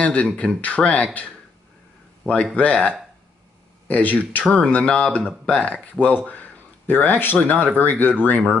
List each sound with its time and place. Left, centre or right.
0.0 s speech: left
2.5 s speech: left